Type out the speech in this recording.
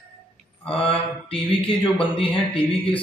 TV के जो बंदी हैं, टीवी के।